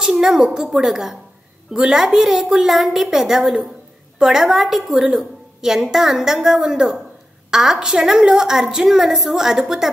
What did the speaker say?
చిన్న ముక్కు పుడగ, గులాబీ రేకుల్లాంటి పెదవులు, పొడవాటి కురులు, ఎంత అందంగా ఉందో. ఆ క్షణంలో అర్జున్ మనసు అదుపు.